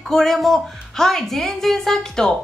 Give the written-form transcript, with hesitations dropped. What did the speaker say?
これも、はい、全然さっきと。